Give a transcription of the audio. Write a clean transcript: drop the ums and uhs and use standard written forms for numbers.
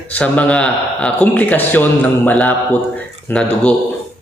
Sa mga komplikasyon ng malapot na dugo.